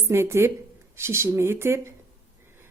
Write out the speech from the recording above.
Esnetip şişimi itip.